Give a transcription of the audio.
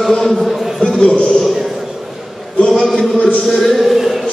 Bydgoszcz. Do walki numer 4.